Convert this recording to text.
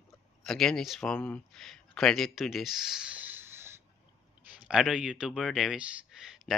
Again, it's from credit to this other YouTuber. There is.